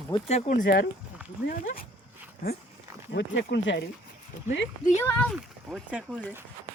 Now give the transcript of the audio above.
ભૂત છે કોણ છે હારું? ભૂત છે કોણ છે હારું? ભૂત છે કોણ છે?